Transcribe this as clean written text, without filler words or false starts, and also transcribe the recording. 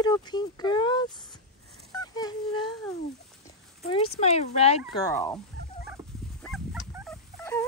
Little pink girls. Hello. Where's my red girl?